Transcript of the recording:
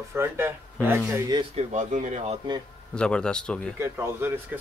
Front है, back है, ये इसके बाजू मेरे हाथ में। ज़बरदस्त हो गया। ठीक है, ट्राउजर इसके।